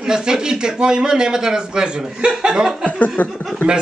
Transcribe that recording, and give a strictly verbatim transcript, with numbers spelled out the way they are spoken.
На всеки какво има, няма да разглеждаме. Но...